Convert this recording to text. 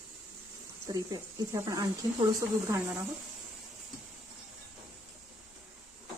तर इथे आपण आणखीन थोडंसं दूध घालणार आहोत.